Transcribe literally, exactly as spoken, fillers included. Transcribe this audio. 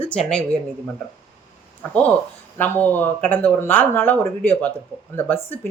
சென்னை உயர்நீதிமன்றம். அப்போது நம்ம கடந்த ஒரு நாலு நாளாக ஒரு வீடியோ பார்த்துருப்போம். அந்த பஸ்ஸு.